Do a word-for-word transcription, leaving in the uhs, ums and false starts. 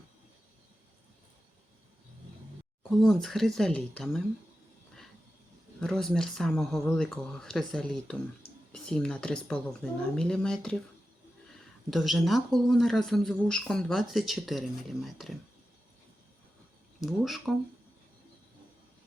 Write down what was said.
Кулон з хризалітами. Розмір самого великого хризаліту сім на три з половиною міліметри. Довжина кулона разом з вушком двадцять чотири міліметри. Вушко.